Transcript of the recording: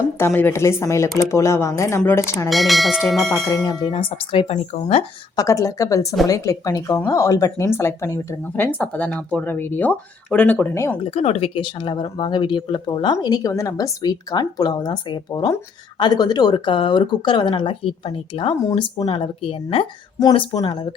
தமிழ் வெற்றிலை சமையலுக்குள்ளே போகலாம் வாங்க. நம்மளோட சேனலை நீங்கள் ஃபஸ்ட் டைமாக பார்க்குறீங்க அப்படின்னா சப்ஸ்கிரைப் பண்ணிக்கோங்க. பக்கத்தில் இருக்க பெல் சிம்பலையும் கிளிக் பண்ணிக்கோங்க. ஆல் பட்டனையும் செலக்ட் பண்ணி விட்டுருங்க ஃப்ரெண்ட்ஸ். அப்போ தான் நான் போடுற வீடியோ உடனுக்குடனே உங்களுக்கு நோட்டிஃபிகேஷனில் வரும். வாங்க வீடியோக்குள்ளே போகலாம். இன்றைக்கி வந்து நம்ம ஸ்வீட் கார்ன் புலாவ் தான் செய்ய போகிறோம். அதுக்கு வந்துட்டு ஒரு குக்கரை வந்து நல்லா ஹீட் பண்ணிக்கலாம். 3 ஸ்பூன் அளவுக்கு எண்ணெய், 3 ஸ்பூன் அளவுக்கு